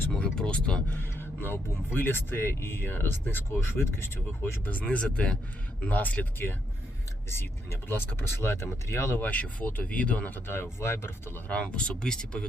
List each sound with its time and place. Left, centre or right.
0.1 s speech: centre
0.9 s speech: left
4.6 s speech: left
7.3 s speech: left
9.2 s speech: left
11.4 s speech: centre